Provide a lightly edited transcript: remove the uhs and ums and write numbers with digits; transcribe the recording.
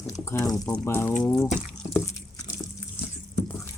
คลุกข้าวเบาๆ